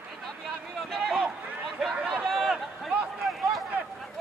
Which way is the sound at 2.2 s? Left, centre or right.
Centre.